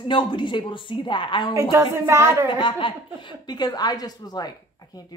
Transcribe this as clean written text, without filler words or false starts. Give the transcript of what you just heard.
Nobody's able to see that. I don't know. It doesn't matter. Like because I just was like, I can't do